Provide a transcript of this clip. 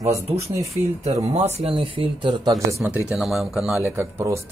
Воздушный фильтр, масляный фильтр. Также смотрите на моем канале, как просто.